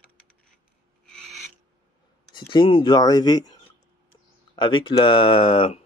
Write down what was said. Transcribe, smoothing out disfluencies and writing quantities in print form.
Cette ligne doit arriver avec la.